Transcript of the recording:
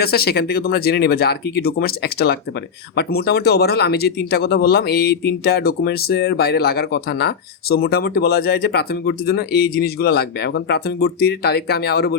আছে, সেখান থেকে তোমরা জেনে নেবে যে আর কি কি ডকুমেন্টস এক্সট্রা লাগতে পারে। বাট মোটামুটি ওভারঅল আমি যে তিনটা কথা বললাম, এই তিনটা ডকুমেন্টসের বাইরে লাগার কথা না। সো মোটামুটি বলা যায় যে প্রাথমিক ভর্তির জন্য এই জিনিসগুলো লাগবে। এখন প্রাথমিক ভর্তির তারিখটা আমি আবারও বলি।